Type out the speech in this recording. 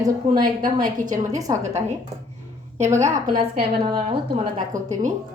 पुन्हा एकदा माय किचनमध्ये स्वागत आहे. हे बघा, आपण आज काय बनवणार आहोत तुम्हाला दाखवते मी.